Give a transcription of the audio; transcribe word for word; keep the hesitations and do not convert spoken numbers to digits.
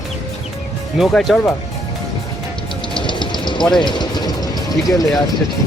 নৌকায় চড়বা পরে বিকেলে? আচ্ছা ঠিক।